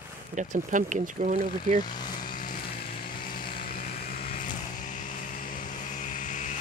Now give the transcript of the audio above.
Got some pumpkins growing over here.